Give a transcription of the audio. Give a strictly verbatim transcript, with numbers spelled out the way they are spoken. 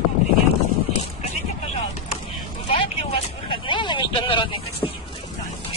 Например, скажите, пожалуйста, бывают ли у вас выходные на Международной космической станции?